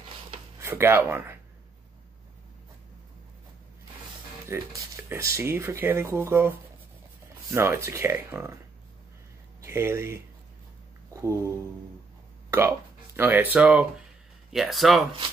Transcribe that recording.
Forgot one. Is it a C for Kaley Cuoco? No, it's a K. Hold on. Kaley Cuoco. Okay, so, yeah, so.